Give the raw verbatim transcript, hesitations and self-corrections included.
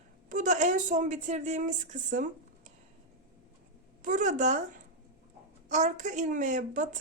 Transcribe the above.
Bu da en son bitirdiğimiz kısım. Burada arka ilmeğe batıp